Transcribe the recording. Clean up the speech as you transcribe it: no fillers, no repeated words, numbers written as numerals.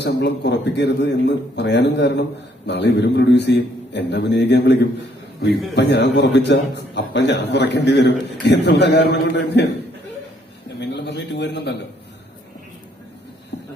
ശമ്പളം കുറപ്പിക്കരുത് എന്ന് പറയാനും കാരണം നാളെ ഇവരും പ്രൊഡ്യൂസ് ചെയ്യും, എന്നെ അഭിനയിക്കാൻ വിളിക്കും. അപ്പൊ ഇപ്പൊ ഞാൻ കുറപ്പിച്ച അപ്പൊ ഞാൻ കുറയ്ക്കേണ്ടി വരും എന്നുള്ള കാരണം കൊണ്ട് തന്നെയാണ്. മിന്നൽ മുരളി 2 വരുന്നുണ്ടല്ലോ.